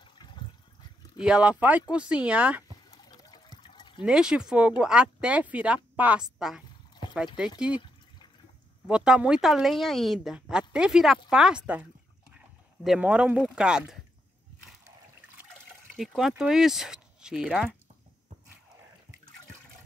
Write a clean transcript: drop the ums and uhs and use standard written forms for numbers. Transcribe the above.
E ela vai cozinhar neste fogo até virar pasta. Vai ter que botar muita lenha ainda. Até virar pasta, demora um bocado. Enquanto isso, tira.